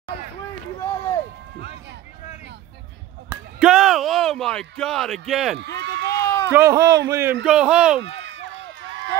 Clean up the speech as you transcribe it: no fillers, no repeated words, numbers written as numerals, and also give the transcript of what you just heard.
Go! Oh my God, again. Go home, Liam, go home.